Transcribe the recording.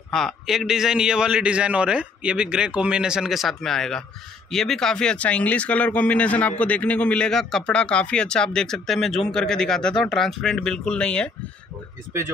हाँ, एक डिज़ाइन ये वाली डिज़ाइन और है, ये भी ग्रे कॉम्बिनेशन के साथ में आएगा। ये भी काफ़ी अच्छा English colour combination आपको देखने को मिलेगा। कपड़ा काफ़ी अच्छा आप देख सकते हैं, मैं जूम करके दिखाता था, ट्रांसपेरेंट बिल्कुल नहीं है। और इस पे जो।